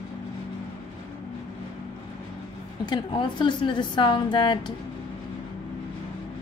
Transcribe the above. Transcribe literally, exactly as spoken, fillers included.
You can also listen to the song that.